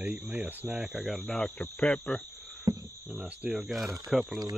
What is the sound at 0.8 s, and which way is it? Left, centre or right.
Speech, centre.